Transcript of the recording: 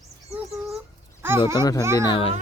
જો તમને ઠંડી ના આવે.